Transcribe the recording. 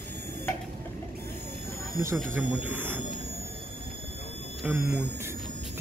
Nous sommes dans un monde fou. Un monde.